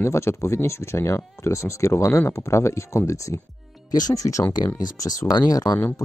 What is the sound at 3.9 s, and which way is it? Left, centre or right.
Speech, left.